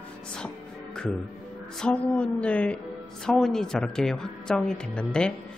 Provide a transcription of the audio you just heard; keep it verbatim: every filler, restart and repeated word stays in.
서, 그 서훈을 서훈이 저렇게 확정이 됐는데.